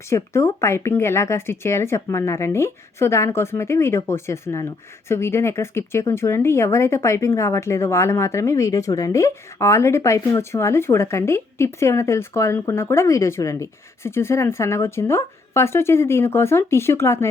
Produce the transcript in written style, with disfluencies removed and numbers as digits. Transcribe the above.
చెప్తూ పైపింగ్ ఎలాగా స్టిచ్ చేయాలో చెప్పమన్నారండి. సో దానికోసం అయితే వీడియో పోస్ట్ చేస్తున్నాను. సో వీడియోని ఎక్కడ స్కిప్ చేయకుండా చూడండి. ఎవరైతే పైపింగ్ రావట్లేదో వాళ్ళు మాత్రమే వీడియో చూడండి. ఆల్రెడీ పైపింగ్ వచ్చిన వాళ్ళు చూడకండి. టిప్స్ ఏమైనా తెలుసుకోవాలనుకున్నా కూడా వీడియో చూడండి. సో చూసారు ఎంత సన్నగా వచ్చిందో. ఫస్ట్ వచ్చేసి దీనికోసం టిష్యూ క్లాత్.